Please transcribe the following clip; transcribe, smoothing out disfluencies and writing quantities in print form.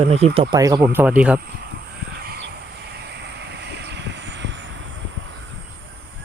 ในคลิปต่อไปครับผมสวัสดีครับ